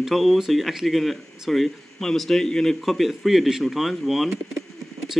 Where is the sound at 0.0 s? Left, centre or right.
Centre.